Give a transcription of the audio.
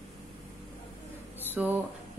So.